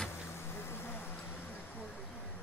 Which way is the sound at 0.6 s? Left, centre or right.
Left.